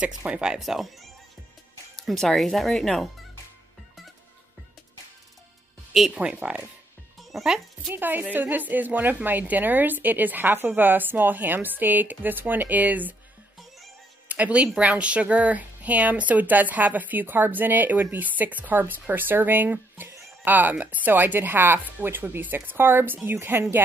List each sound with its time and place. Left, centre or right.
0.3 s speech: centre
0.6 s speech: centre
6.1 s a woman's voice: right
7.3 s speech: centre
7.9 s a woman's voice: right
14.3 s a woman's voice: right